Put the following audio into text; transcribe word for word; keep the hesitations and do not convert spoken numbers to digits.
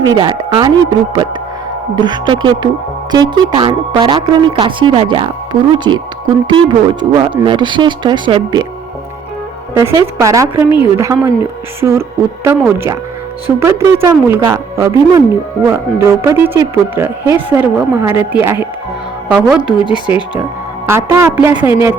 विराट आणि द्रुपद, धृष्टकेतू, चेकितान, पराक्रमी काशीराजा पुरुजित, कुंतीभोज व नरश्रेष्ठ शैब्य, तसेच पराक्रमी युधामन्यू, शूर उत्तमौजा, सुभद्रेचा मुलगा अभिमन्यू व द्रौपदीचे पुत्र हे सर्व महारथी आहेत. अहो द्विजश्रेष्ठ, आता आपल्या सैन्याचे.